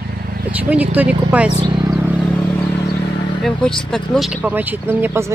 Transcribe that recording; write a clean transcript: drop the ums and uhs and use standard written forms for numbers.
Почему никто не купается? Прям хочется так ножки помочить, но мне позвонили.